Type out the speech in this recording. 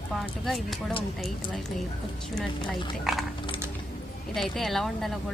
పాటుగా ఇవి కూడా ఉంటాయి. ఇటువైపు వచ్చినట్లయితే ఇదైతే ఎలా ఉండాలో కూడా.